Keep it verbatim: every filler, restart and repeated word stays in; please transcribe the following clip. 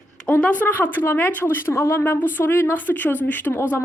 Ondan sonra hatırlamaya çalıştım. Allah'ım, ben bu soruyu nasıl çözmüştüm o zaman?